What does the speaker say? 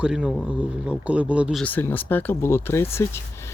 Укорінював, коли була дуже сильна спека, було 30.